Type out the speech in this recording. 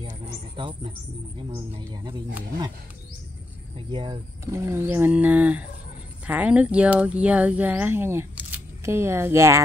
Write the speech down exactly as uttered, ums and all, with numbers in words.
Giờ cái này nó tốt nè, nhưng mà cái mương này giờ nó bị nhiễm mà, nó dơ. Giờ mình thả nước vô dơ ra đó cả nhà. Cái gà.